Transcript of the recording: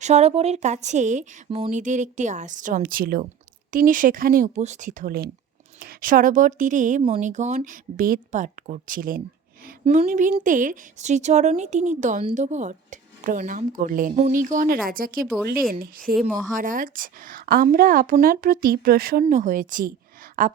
সরোবরের কাছে মুনিদের একটি আশ্রম ছিল। তিনি সেখানে উপস্থিত হলেন। সরোবর তীরে মুনিগণ বেদ পাঠ করছিলেন। মুনিবৃন্দের শ্রীচরণে তিনি দণ্ডবৎ প্রণাম করলেন। মুনিগণ রাজাকে বললেন, হে মহারাজ, আমরা আপনার প্রতি প্রসন্ন হয়েছি।